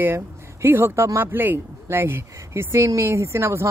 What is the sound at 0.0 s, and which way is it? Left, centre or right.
Speech, right.